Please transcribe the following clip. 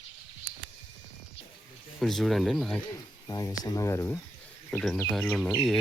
మీరు చూడండి, నాగేశన్న గారు రెండు కార్లు ఉన్నాయి.